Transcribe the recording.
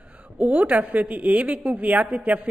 Oder für die ewigen Werte der